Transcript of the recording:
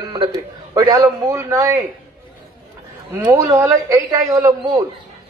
ওইটা হলো মূল নয়, মূল হলো এইটাই হলো মূল।